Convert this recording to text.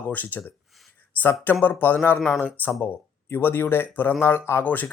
ആഘോഷിച്ചത്. സെപ്റ്റംബർ 16-നാണ് സംഭവം. യുവതിയുടെ പിറന്നാൾ ആഘോഷിക്കാൻ.